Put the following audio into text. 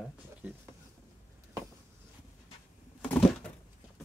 Ok.